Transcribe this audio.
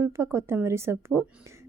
ಸ್ವಲ್ಪ ಕೊತ್ತಂಬರಿ ಸೊಪ್ಪು.